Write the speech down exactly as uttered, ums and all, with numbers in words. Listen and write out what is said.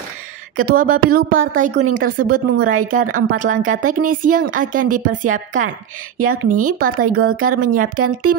Ketua Bapilu Partai Kuning tersebut menguraikan empat langkah teknis yang akan dipersiapkan, yakni Partai Golkar menyiapkan tim.